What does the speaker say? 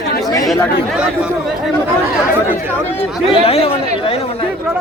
ఈ లైన్.